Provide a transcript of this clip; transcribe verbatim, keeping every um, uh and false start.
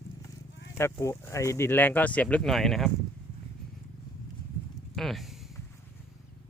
ถ้ากูไอ้ดินแรงก็เสียบลึกหน่อยนะครับ อืม